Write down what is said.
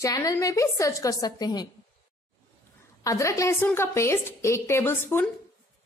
Channel में भी search कर सकते हैं। अदरक लहसुन का पेस्ट 1 टेबलस्पून।